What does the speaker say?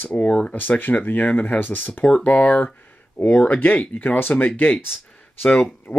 Or a section at the end that has the support bar, or a gate. You can also make gates. So